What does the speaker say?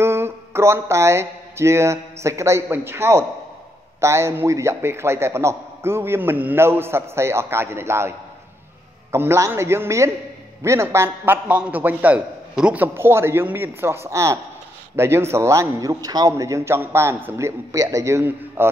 គឺគ្រាន់តែជាសេចក្តីបញ្ឆោតតែមួយរយៈពេលខ្លីតែប៉ុណ្ណោះ គឺវាមិននៅស្ថិតស្ថេរអស់កលជានិច្ចឡើយ។ កម្លាំងដែលយើងមាន វានឹងបានបាត់បង់ទៅវិញទៅ។ រូបសម្ផស្សដែលយើងមានស្រស់ស្អាត ដែលយើងស្រឡាញ់ រូបឆោមដែលយើងចង់បាន សម្លៀកបំពាក់ដែលយើង